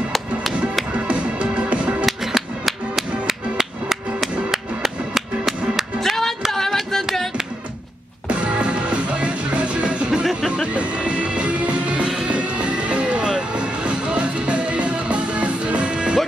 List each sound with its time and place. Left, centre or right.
0.1 s music: centre
1.0 s music: right
2.0 s music: centre
5.9 s music: centre
6.5 s a sound: centre
8.3 s music: right